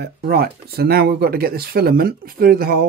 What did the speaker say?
Right, so now we've got to get this filament through the hole.